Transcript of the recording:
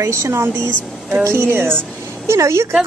On these bikinis. Yeah. You know, you could.